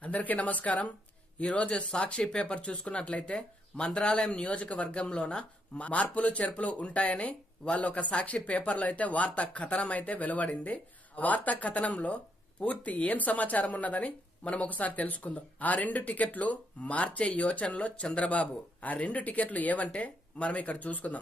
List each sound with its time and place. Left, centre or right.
0.0 s speech: left
18.3 s speech: left